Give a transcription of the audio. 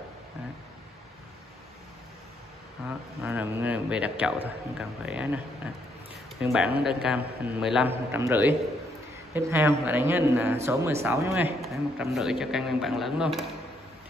Đấy. Đó, nó là về đặt chậu thôi, không cần phải ấy nè. Nguyên bản đơn cam hình 15, 150. Tiếp theo là đến hình số 16 nhé mọi người. Đấy, 150 cho cây nguyên bản lớn luôn.